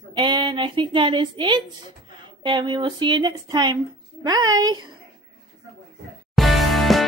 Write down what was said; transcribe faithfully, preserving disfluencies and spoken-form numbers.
And I think that is it. And we will see you next time. Bye!